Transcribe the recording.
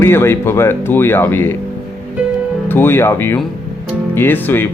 புரிய வைப்பவர் தூய ஆவியே. தூய ஆவியும் இயேசுவை.